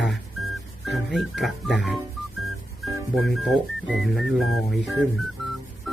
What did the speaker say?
ทำให้กระดาษ บนโต๊ะผมนั้นลอยขึ้น